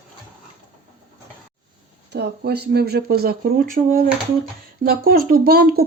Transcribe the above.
Так, ось ми вже позакручували тут. На кожну банку.